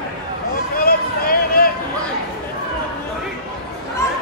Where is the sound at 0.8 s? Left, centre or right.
Left.